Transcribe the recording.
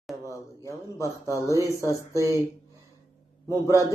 Явен бахталы, састы. Мубрады.